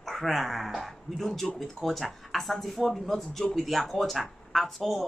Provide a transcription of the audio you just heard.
Koraa. We don't joke with culture. Asantefoɔ do not joke with their culture at all.